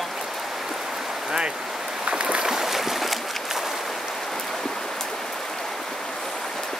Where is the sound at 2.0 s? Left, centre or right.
Right.